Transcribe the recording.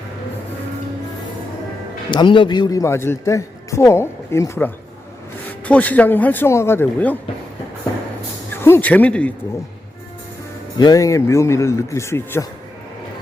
남녀 비율이 맞을 때 투어 인프라, 투어 시장이 활성화가 되고요. 재미도 있고 여행의 묘미를 느낄 수 있죠.